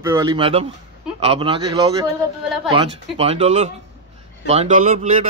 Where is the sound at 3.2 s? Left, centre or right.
Right.